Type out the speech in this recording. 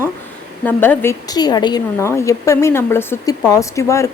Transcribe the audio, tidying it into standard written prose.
நம்ம வெற்றி அடையணும்னா எப்பவுமே நம்மளை சுற்றி பாசிட்டிவாக.